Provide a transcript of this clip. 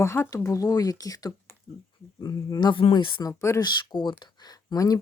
Багато було яких-то навмисно перешкод, маніпуляцій.